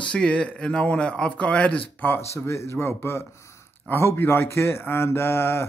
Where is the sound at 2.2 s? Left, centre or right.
Left.